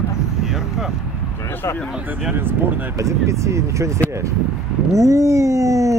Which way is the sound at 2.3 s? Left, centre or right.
Right.